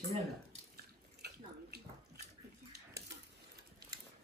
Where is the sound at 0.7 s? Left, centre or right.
Right.